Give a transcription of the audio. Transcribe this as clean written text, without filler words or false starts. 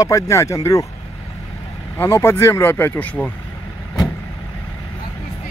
Поднять, Андрюх. Оно под землю опять ушло.